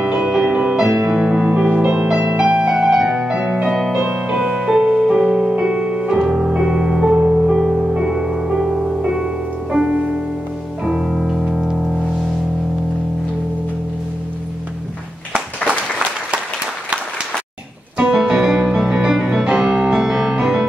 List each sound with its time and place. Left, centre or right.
0.0 s music: right
3.7 s music: centre
4.0 s music: centre
11.1 s music: centre
18.1 s music: centre